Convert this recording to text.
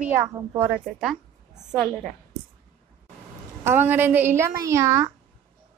ஆகும் போகிறத தான் சொல்லுறேன். அவங்களோட இந்த இளமையாக.